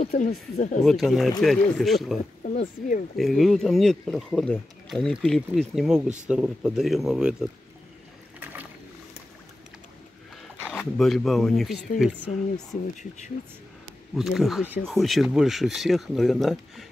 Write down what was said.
Вот она опять пришла. Она сверху. Я говорю, там нет прохода. Они переплыть не могут с того водоема в этот. Борьба у них теперь. Остается у меня всего чуть-чуть. Утка хочет больше всех, но она